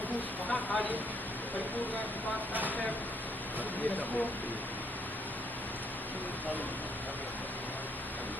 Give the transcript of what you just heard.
Mahakali Paripurna Kripa.